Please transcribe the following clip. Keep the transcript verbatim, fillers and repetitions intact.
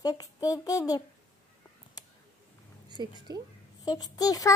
Sixty three. Sixty? Sixty four.